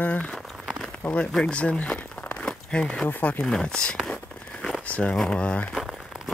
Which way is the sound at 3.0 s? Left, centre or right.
Left.